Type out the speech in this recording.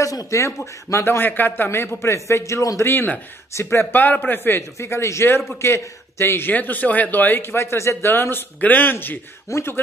Mesmo tempo, mandar um recado também pro prefeito de Londrina. Se prepara, prefeito, fica ligeiro, porque tem gente do seu redor aí que vai trazer danos grandes, muito grandes.